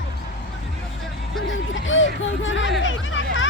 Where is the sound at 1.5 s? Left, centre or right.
Left.